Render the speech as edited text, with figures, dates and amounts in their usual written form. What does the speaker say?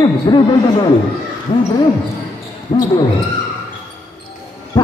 Dribble the ball. Dribble. Dribble.